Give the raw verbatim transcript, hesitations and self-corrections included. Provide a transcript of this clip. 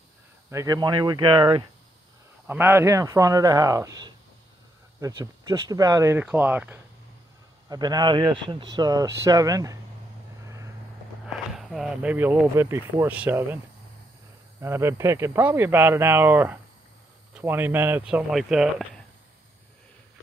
Making Money with Gary. I'm out here in front of the house. It's just about eight o'clock. I've been out here since uh, seven, uh, maybe a little bit before seven. And I've been picking probably about an hour, twenty minutes, something like that.